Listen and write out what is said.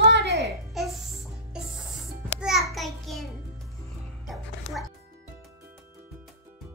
Water. It's stuck again. What?